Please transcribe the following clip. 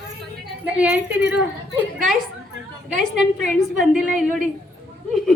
ನಾನು ಹೇಳ್ತೀನಿ guys. Guys, ನನ್ನ ಫ್ರೆಂಡ್ಸ್ ಬಂದಿಲ್ಲ ಇಲ್ಲಿ ನೋಡಿ.